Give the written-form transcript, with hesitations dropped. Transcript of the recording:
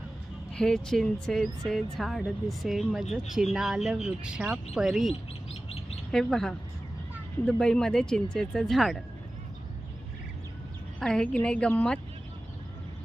हे चिंचेचे झाड दिसे मज चिनाल वृक्षा परी. हे पहा, दुबईमध्ये चिंचेचं झाड आहे की नाही गंमत.